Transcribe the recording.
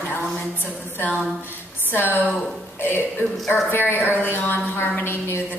Elements of the film. So very early on, Harmony knew that